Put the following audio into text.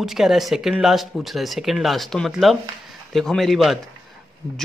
पूछ क्या रहा है, सेकंड लास्ट पूछ रहा है, सेकंड लास्ट तो मतलब देखो मेरी बात, जो।